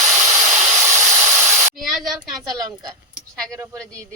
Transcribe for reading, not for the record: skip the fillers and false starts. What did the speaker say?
পেঁয়াজ আর কাঁচা লঙ্কা শাকের ওপরে দিয়ে।